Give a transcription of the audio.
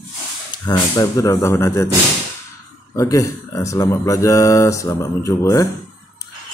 Ha, type tu dalam tahun, hati-hati. Okey, selamat belajar, selamat mencuba.